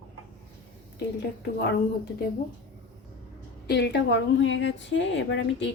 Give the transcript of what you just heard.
তেলটা একটু গরম হতে দেব। তেলটা গরম হয়ে গেছে। এবার আমি